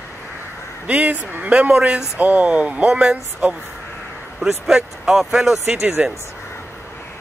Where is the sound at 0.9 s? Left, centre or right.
Right.